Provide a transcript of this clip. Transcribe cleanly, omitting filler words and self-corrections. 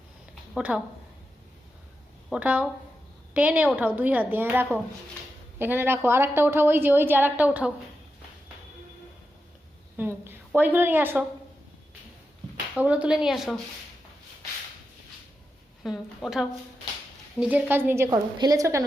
ওঠাও, ওঠাও, টেনে ওঠাও দুই হাত দিয়ে। হ্যাঁ, রাখো, এখানে রাখো। আর একটা ওঠাও, ওই যে, ওই যে আর একটা ওঠাও। ওইগুলো নিয়ে আসো, ওগুলো তুলে নিয়ে আসো। ওঠাও। নিজের কাজ নিজে করো। ফেলেছো কেন?